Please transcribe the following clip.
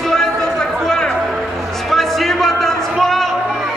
Что это такое? Спасибо, танцпол!